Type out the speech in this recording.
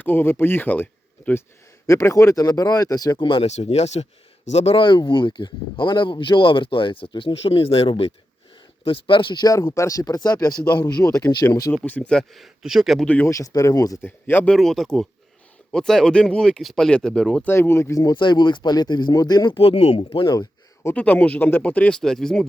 Якого ви поїхали. Тобто ви приходите, набираєте, як у мене сьогодні. Я забираю вулики, а в мене бджола вертається. Тобто, ну що мені з нею робити? Тобто, в першу чергу, перший прицеп я завжди гружу таким чином. Ось, допустим, це точок, я буду його зараз перевозити. Я беру отаку. Оцей один вулик з палети беру, оцей вулик візьму, оцей вулик з палети візьму, один, ну по одному, поняли? Отут, а може, там, де по три стоять, візьму.